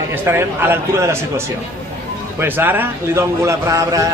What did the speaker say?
Estarem a l'altura de la situació. Pues ara li dono la paraula.